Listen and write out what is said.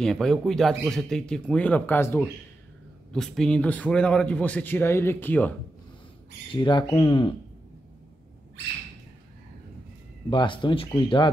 Aí o cuidado que você tem que ter com ele, ó, por causa dos pininhos dos furos, é na hora de você tirar ele aqui, ó. Tirar com bastante cuidado.